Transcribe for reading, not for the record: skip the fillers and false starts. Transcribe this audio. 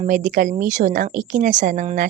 Medical mission ang ikinasa ng